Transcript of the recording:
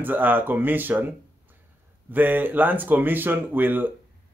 Commission, the Lands Commission will